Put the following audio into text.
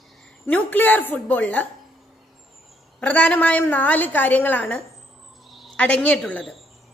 Nuclear ഫുട്ബോളിൽ പ്രധാനമായും 4 കാര്യങ്ങളാണ് അടങ്ങിയിട്ടുള്ളത്.